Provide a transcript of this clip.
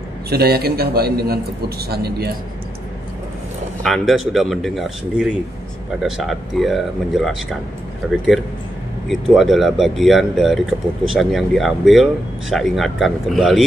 Sudah yakinkah Baim dengan keputusannya dia? Anda sudah mendengar sendiri pada saat dia menjelaskan. Saya pikir itu adalah bagian dari keputusan yang diambil. Saya ingatkan kembali.